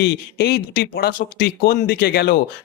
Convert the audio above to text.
এই দুটি পরাশক্তি কোন দিকে গেল?